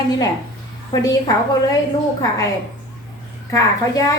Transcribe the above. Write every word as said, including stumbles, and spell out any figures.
นี่แหละ พอดีเขาก็เลยลูกค่ะไอ้ ค่ะเขาย้าย